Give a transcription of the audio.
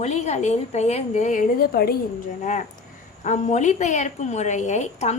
மொழிகளில் பெயர்ந்து எழுதப்படுகின்றன. அம்மொழிபெயர்ப்பு முறையை.